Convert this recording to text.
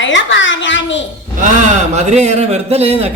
പാരാനേ. ആ മധുര ഏറെ വെറുതെ.